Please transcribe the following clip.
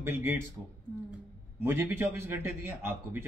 Bill Gates को। मुझे भी 24 घंटे दिए, आपको भी।